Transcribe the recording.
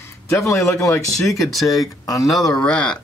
Definitely looking like she could take another rat.